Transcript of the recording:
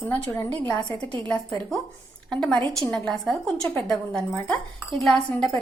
చూడండి, గ్లాస్ అయితే tea glass పెరుగు, అంటే మరీ చిన్న గ్లాస్ కాదు, కొంచెం పెద్దగా ఉందన్నమాట. ఈ గ్లాస్ నిండా పెరుగు.